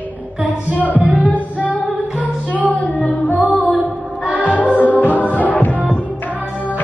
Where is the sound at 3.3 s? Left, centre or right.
Left.